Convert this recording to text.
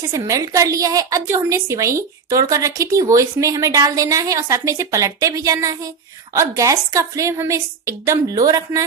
अच्छे से मेल्ट कर लिया है। अब जो हमने सेवई तोड़कर रखी थी वो इसमें हमें डाल देना है और साथ में इसे पलटते भी जाना है और गैस का फ्लेम हमें एकदम लो रखना।